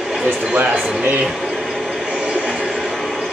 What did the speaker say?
It's the last of me.